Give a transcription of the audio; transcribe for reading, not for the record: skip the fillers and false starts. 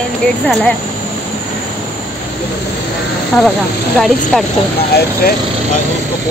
Late झालाय. हा बघा, गाडीच काढतोय.